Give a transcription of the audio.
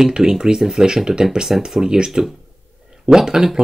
To increase inflation to 10% for year 2. What unemployment